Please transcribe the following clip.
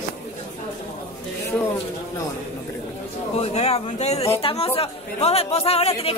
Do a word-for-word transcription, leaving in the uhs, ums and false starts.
Yo no, no, no creo. Uy, cagamos. Entonces estamos. Vos, vos ahora tenés.